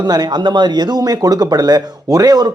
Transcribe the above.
தானே, அந்த மாதிரி எதுவுமே கொடுக்கப்படல. ஒரே ஒரு